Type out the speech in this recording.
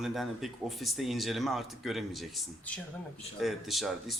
O nedenle pek ofiste inceleme artık göremeyeceksin. Dışarıda mı yapacağız? Evet, dışarıda.